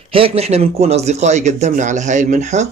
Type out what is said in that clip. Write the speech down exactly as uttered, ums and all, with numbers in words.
هيك نحن بنكون أصدقائي قدمنا على هاي المنحة.